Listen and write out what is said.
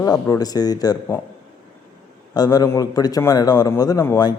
Upload செய்துகிட்டே இருப்போம். அது மாதிரி உங்களுக்கு பிடிச்சமான இடம் வரும்போது நம்ம வாங்கி.